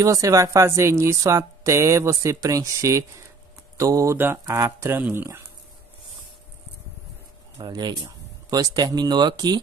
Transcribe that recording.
E você vai fazer isso até você preencher toda a traminha. Olha aí, ó. Depois terminou aqui.